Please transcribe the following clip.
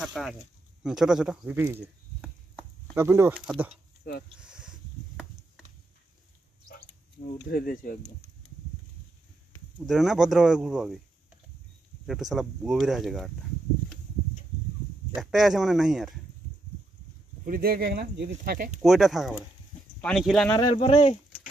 আছে। ছোট ছোট ভিপে গেছে। পিন্টু হাত দাও। উধরে দিয়েছে একদম। উধরে না, ভদ্রভাবে ঘুরবো আমি। একটু শালা গভীরে আছে গাছটা, একটাই আছে মানে নাই আর। ঘুরে দেখ না যদি থাকে। কইটা থাকা পারে। পানি খিলা না রে পরে।